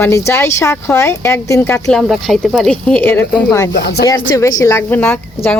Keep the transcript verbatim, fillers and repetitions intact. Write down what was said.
মানে যাই শাক হয় একদিন কাটলে আমরা খাইতে পারি, এরকম হয়, এর চেয়ে বেশি লাগবে না।